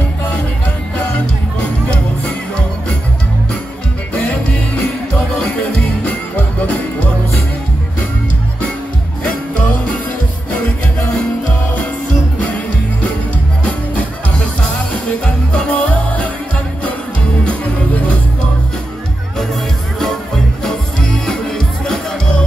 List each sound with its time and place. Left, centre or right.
4.1 s music: left
5.6 s music: left
15.2 s music: left
20.6 s music: centre